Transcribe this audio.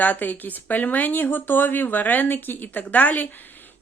Якісь пельмені готові, вареники і так далі.